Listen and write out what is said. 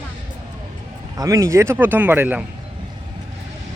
আমি নিজেই তো প্রথমবার এলাম।